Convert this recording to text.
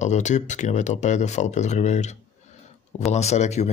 Audiotip, aqui no Betopédia, eu falo Pedro Ribeiro. Vou lançar aqui o